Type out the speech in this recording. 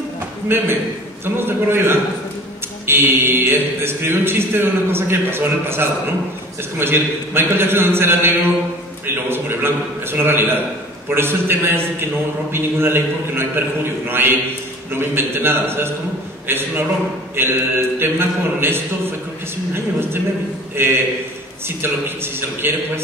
Meme, ¿estamos de acuerdo, Iván? Y describe un chiste de una cosa que pasó en el pasado, ¿no? Es como decir, Michael Jackson antes era negro y luego se murió blanco. Es una realidad. Por eso el tema es que no rompí ninguna ley porque no hay perjurio, no me inventé nada, ¿sabes cómo? Es una broma. El tema con esto fue creo que hace un año, este meme. Si se lo quiere, pues.